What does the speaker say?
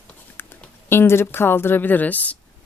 İndirip kaldırabiliriz.